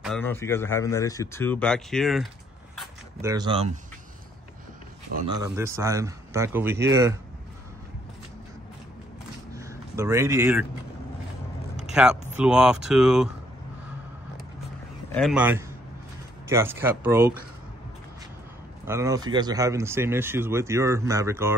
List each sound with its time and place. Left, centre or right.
0.0 s speech: centre
3.2 s speech: centre
5.3 s speech: centre
9.5 s a sound: centre
11.8 s speech: centre
15.0 s speech: centre
18.9 s speech: centre